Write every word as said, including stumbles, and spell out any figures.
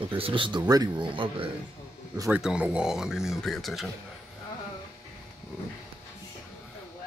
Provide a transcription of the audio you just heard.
Okay, so this is the ready room. My bad. It's right there on the wall. I didn't even pay attention.